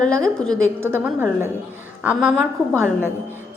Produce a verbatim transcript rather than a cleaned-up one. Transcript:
লাগে, পুজো দেখতেও তেমন ভালো লাগে। আমার আমার খুব ভালো লাগে।